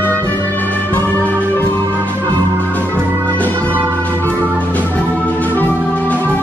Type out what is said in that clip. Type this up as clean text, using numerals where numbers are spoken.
(no speech)